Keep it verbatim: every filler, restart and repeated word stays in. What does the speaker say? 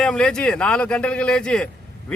లేచి నాలుగు గంటలకు లేచి.